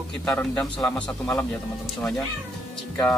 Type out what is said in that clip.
Kita rendam selama satu malam ya teman-teman semuanya. Jika